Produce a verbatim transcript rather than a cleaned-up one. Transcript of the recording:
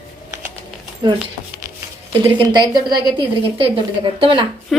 ನೋಡ್ರಿ, ಇದ್ರಕ್ಕಿಂತ ಇದು ದೊಡ್ಡದಾಗೈತಿ, ಇದ್ರಕ್ಕಿಂತ ಇದು ದೊಡ್ಡದಾಗೈತಿ ತಮನ.